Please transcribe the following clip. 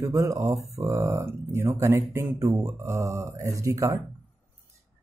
Capable of connecting to SD card.